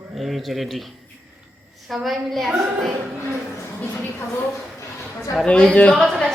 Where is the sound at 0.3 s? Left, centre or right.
Centre.